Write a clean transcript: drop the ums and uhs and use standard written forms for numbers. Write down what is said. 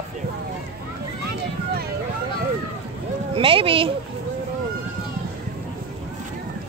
Maybe.